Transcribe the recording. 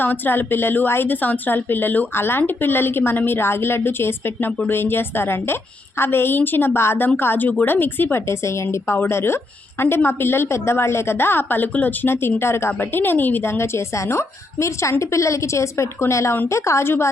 సంవత్సరాల పిల్లలు, 5 సంవత్సరాల పిల్లలు, అలాంటి పిల్లలకి మనం ఈ రాగి లడ్డు చేసి పెట్టినప్పుడు ఏం చేస్తారంటే ఆ వేయించిన బాదం కాజు కూడా మిక్సీ పట్టేసేయండి పౌడరు. అంటే మా పిల్లలు పెద్దవాళ్లే కదా, ఆ పలుకులు వచ్చినా తింటారు కాబట్టి నేను ఈ విధంగా చేశాను. మీరు చంటి పిల్లలకి చేసి పెట్టుకునేలా ఉంటే కాజు.